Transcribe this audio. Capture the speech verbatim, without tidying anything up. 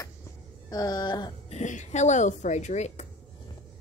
Uh, hello, Frederick.